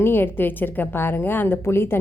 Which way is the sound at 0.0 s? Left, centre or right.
Left.